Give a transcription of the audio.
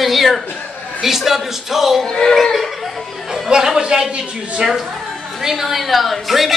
In here, he stubbed his toe. Well, how much did I get you, sir? $3 million. $3